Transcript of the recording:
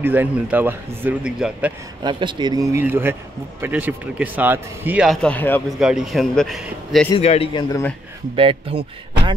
Design मिलता हुआ ज़रूर दिख जाता है। और आपका स्टीयरिंग व्हील जो है वो पेडल शिफ्टर के साथ ही आता है। आप इस गाड़ी के अंदर, जैसी इस गाड़ी के अंदर मैं बैठता हूँ एंड।